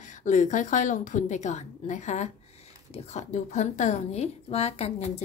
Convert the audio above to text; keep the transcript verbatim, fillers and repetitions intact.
หรือค่อยๆลงทุนไปก่อนนะคะ เดี๋ยวขอดูเพิ่มเติมนี้ว่าการเงินจะ